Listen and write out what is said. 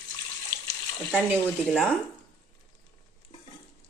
தண்ணி ஊற்றிக்கலாம்.